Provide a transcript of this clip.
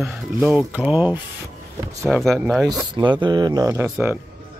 Low Golf. Let's have that nice leather. Now it has that.